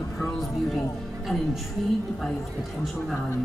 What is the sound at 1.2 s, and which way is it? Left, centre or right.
Music, centre.